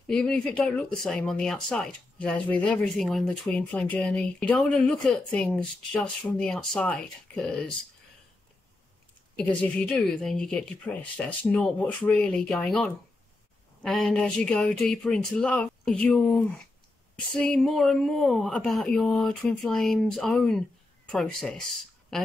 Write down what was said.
Even if it don't look the same on the outside. As with everything on the twin flame journey, you don't want to look at things just from the outside, because if you do, then you get depressed. That's not what's really going on. And as you go deeper into love, you'll see more and more about your twin flame's own process.